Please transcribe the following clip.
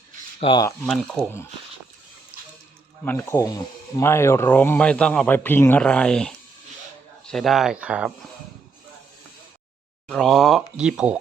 ก็มั่นคง มั่นคงไม่ล้มไม่ต้องเอาไปพิงอะไร ใช้ได้ครับ ล้อ26